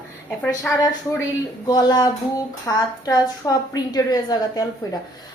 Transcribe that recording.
এরপরে সারা শরীর, গলা, বুক, হাতটা সব প্রিন্টেড হয়ে জায়গা তেল ফইরা।